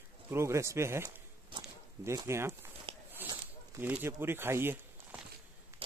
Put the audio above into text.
Progress पे है, देख रहे हैं आप। ये नीचे पूरी खाई है।